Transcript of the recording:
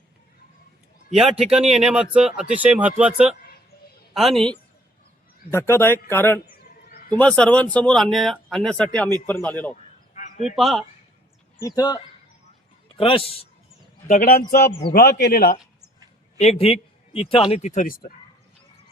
या ठिकाणी येण्यामागचं अतिशय महत्त्वाचं आणि धक्कादायक कारण तुम्हा सर्वांसमोर आणण्यासाठी आम्ही इथपर्यंत आलेलो आहोत. तुम्ही पहा, इथं क्रश दगडांचा भुगा केलेला एक ढीग इथं आणि तिथं दिसतोय.